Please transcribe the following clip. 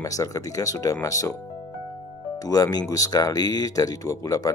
Trimester ketiga sudah masuk 2 minggu sekali dari 28